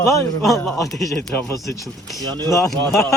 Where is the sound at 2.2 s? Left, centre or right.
Centre.